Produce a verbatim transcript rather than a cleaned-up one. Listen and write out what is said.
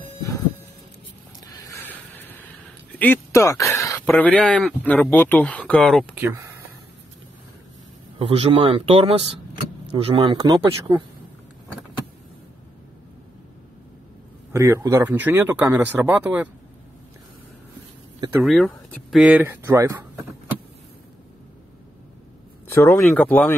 Итак, проверяем работу коробки. Выжимаем тормоз, выжимаем кнопочку. Rear. Ударов ничего нету, камера срабатывает. Это rear. Теперь drive. Все ровненько, плавненько.